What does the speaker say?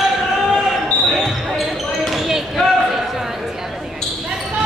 He ain't coming to St. John's.